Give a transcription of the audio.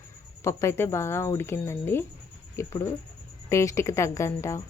పప్పు అయితే బాగా ఉడికిందండి. ఇప్పుడు టేస్ట్కి తగ్గంత.